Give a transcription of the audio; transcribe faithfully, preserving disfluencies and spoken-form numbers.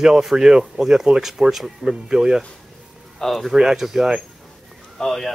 Yellow for you, all the athletic sports memorabilia. Oh, You're a very active guy. Oh yeah.